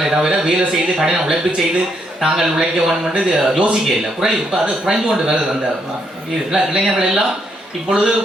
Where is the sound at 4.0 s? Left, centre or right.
Centre.